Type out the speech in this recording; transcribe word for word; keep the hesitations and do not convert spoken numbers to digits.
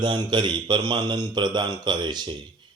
પ્રદાન કરી પરમાનંદ પ્રદાન કરે છે.